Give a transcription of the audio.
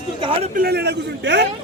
ఆడపిల్లలు ఎడ కూర్చుంటే.